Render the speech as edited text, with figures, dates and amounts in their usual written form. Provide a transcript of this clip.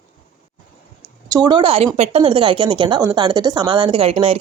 ചൂടോട് ആരും പെട്ടെന്ന് എടുത്ത് കഴിക്കാൻ നിൽക്കേണ്ട, ഒന്ന് തണുത്തിട്ട് സമാധാനത്തിൽ കഴിക്കണമായിരിക്കും.